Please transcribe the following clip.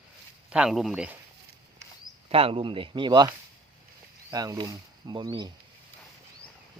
ทางลุ่มเด้ ทางลุ่มเด้มีบ่ ทางลุ่มบ่มี